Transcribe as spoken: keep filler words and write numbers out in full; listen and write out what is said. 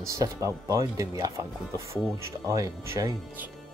And set about binding the Afanc with the forged iron chains.